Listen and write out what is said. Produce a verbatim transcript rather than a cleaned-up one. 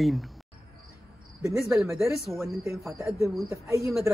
بالنسبة للمدارس، هو ان انت ينفع تقدم وانت في اي مدرسه.